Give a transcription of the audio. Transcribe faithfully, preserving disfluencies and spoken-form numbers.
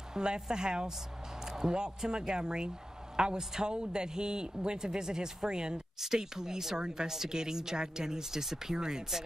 Left the house, walked to Montgomery. I was told that he went to visit his friend. State police are investigating Jack Denney's disappearance.